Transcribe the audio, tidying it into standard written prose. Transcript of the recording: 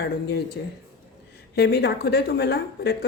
काढून घ्यायचे. हे मी दाखवते तुम्हाला परत.